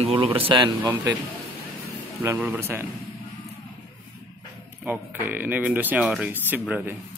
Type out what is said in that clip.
90% komplit. 90%. Oke, ini Windowsnya ori, sip berarti.